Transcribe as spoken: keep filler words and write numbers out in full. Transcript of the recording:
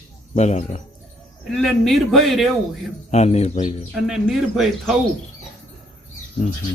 બરાબર. એટલે નિર્ભય રહેવું એમ. હા, નિર્ભય. અને નિર્ભય થવું. હમ હમ.